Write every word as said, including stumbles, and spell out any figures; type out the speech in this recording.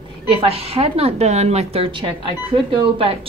If I had not done my third check, I could go back.